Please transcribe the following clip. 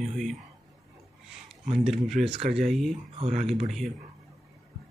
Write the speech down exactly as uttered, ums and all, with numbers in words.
हुई। मंदिर में प्रवेश कर जाइए और आगे बढ़िए।